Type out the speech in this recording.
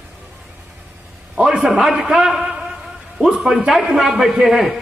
और इस राज्य का उस पंचायत में आप बैठे हैं।